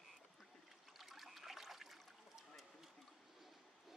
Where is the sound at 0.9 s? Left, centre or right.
Centre.